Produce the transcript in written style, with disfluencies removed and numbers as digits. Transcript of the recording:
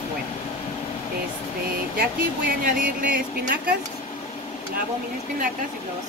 Bueno, ya aquí voy a añadirle espinacas. Lavo mis espinacas y luego